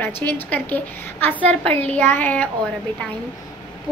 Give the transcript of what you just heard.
Change करके असर पढ़ लिया है और अभी टाइम।